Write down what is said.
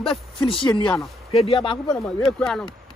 Bɛ finish yɛ nnua no. Hwɛ, dua baako pɛ na ɔma wei kura no.